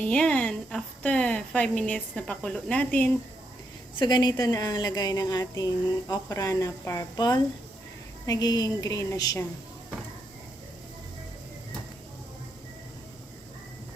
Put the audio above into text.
Ayan, after 5 minutes na pakulo natin. So, ganito na ang lagay ng ating okra na purple. Nagiging green na siya.